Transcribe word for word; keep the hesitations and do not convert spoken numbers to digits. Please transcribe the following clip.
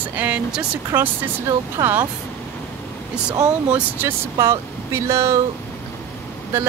And just across this little path, it's almost just about below the